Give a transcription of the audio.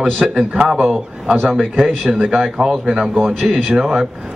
I was sitting in Cabo, I was on vacation, and the guy calls me, and I'm going, geez, you know,